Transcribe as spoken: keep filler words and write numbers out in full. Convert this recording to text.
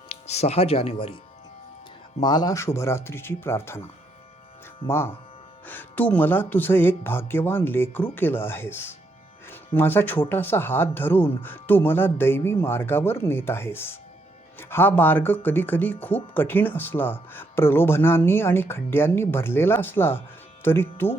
सहा जानेवारी, माला शुभरात्रीची प्रार्थना. मा, तू मला तुझं एक भाग्यवान लेकरू केलं आहेस. माझा छोटासा हात धरून तू मला दैवी मार्गावर नेत आहेस. हा मार्ग कधीकधी खूप कठीण असला, प्रलोभनांनी आणि खड्ड्यांनी भरलेला असला तरी तू.